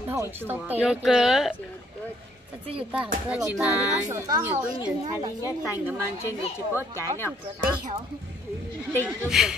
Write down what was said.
Vô cơ. Chỉ mà nhiều tôi nhìn thấy đi nhớ tay người mang trên người chỉ có trái nào. Tiền.